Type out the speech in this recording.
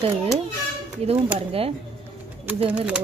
இதுவும் பாருங்கள், இது வந்து.